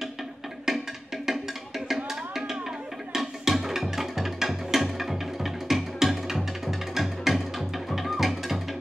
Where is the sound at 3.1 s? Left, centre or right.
Centre.